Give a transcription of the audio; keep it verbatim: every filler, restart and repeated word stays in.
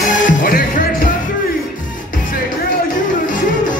On that curtain three, say, girl, you the truth.